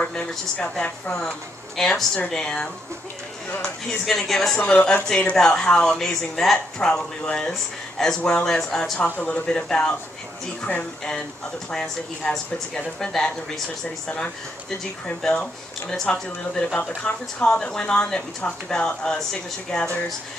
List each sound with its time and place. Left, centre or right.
0.0 s a woman's voice: left
1.8 s speech: centre
4.0 s speech: centre